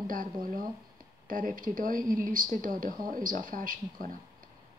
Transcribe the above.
در بالا در ابتدای این لیست داده ها اضافهش می کنم.